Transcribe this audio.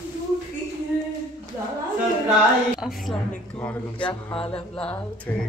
उठ गई है। सरप्राइज। अस्सलाम वालेकुम, क्या हाल है बिलाल?